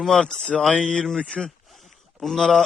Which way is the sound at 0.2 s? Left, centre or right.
Left.